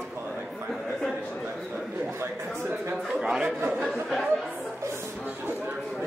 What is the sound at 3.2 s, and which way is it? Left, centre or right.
Speech, centre.